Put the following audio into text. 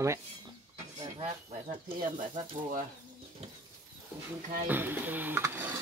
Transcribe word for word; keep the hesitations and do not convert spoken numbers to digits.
แม่ ใบพักใบพักเทียมใบพักบัว กินไข่อีตู